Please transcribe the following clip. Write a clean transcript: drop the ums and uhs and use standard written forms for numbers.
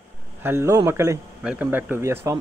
Hello மக்களே, welcome back to VS Farm.